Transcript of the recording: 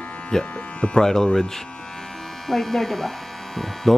Yeah, the parietal ridge. Right there, diba? Yeah. Don't.